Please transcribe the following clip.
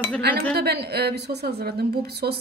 Anne, burada ben bir sos hazırladım. Bu bir sos.